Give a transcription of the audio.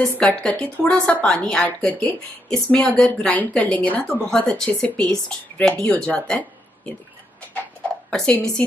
Cut करके थोड़ा सा पानी ऐड करके इसमें अगर ग्राइंड कर लेंगे ना तो बहुत अच्छे से पेस्ट रेडी हो जाता है। ये देखो, और सेम इसी।